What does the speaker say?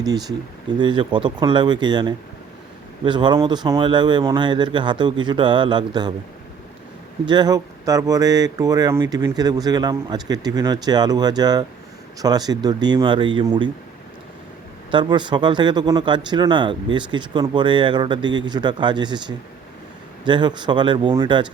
দিয়েছি, কিন্তু এই যে কতক্ষণ লাগবে কে জানে, বেশ ভালো মতো সময় লাগবে মনে হয়, এদেরকে হাতেও কিছুটা লাগতে হবে। যাই হোক, তারপরে একটু পরে আমি টিফিন খেতে বসে গেলাম। আজকের টিফিন হচ্ছে আলু ভাজা, ছোলা সিদ্ধ, ডিম আর এই যে মুড়ি। তারপর সকাল থেকে তো কোনো কাজ ছিল না, বেশ কিছুক্ষণ পরে 11টার দিকে কিছুটা কাজ এসেছে। যাই হোক, সকালের বউনিটা আজকে।